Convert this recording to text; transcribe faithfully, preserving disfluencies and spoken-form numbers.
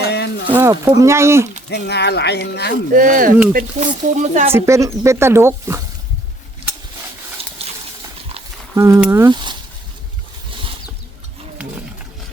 เออพุ่มใหญ่ แห่งงาหลายแห่งงาม เออ เป็นพุ่มพุ่มซะ สิเป็นเป็นตะดก อืม